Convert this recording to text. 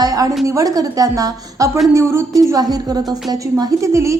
आणि निवडकर्त्यांना आपण निवृत्ती जाहीर करत असल्याची माहिती दिली.